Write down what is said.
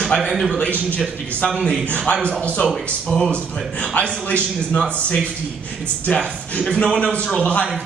I've ended relationships because suddenly I was also exposed, but isolation is not safety, it's death. If no one knows you're alive,